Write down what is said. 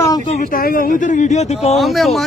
आपको बताएगा, उधर वीडियो दिखाओ।